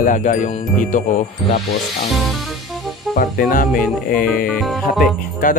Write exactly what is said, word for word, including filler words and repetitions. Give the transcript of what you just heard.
Alaga yung tito ko, tapos ang parte namin eh hati. Kada